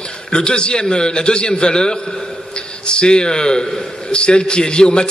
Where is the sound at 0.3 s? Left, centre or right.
Left.